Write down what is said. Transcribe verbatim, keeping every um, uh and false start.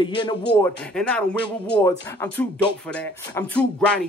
An award, and I don't win rewards. I'm too dope for that. I'm too grimy.